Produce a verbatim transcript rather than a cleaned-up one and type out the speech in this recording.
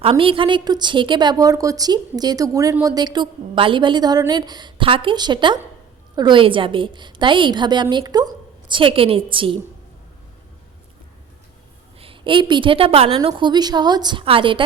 আমি এখানে একটু ছেঁকে ব্যবহার করছি, যেহেতু গুড়ের মধ্যে একটু বালি বালি ধরনের থাকে সেটা রয়ে যাবে, তাই এইভাবে আমি একটু ছেঁকে নিচ্ছি। এই পিঠেটা বানানো খুবই সহজ আর এটা।